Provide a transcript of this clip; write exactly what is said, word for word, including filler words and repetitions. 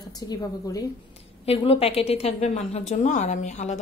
দেখাচ্ছি কিভাবে করি। এগুলো প্যাকেটেই থাকবে মানহার জন্য, আর আমি আলাদা।